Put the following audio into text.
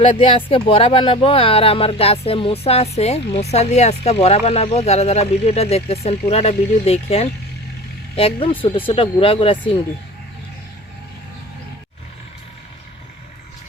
দিয়ে আজকে বড়া বানাবো। আর আমার গাছে মোসা আছে, মোসা দিয়ে আজকে বড়া বানাবো। যারা যারা ভিডিওটা দেখতেছেন পুরাটা ভিডিও দেখেন। একদম ছোট ছোট গুঁড়া গুঁড়া চিংড়ি।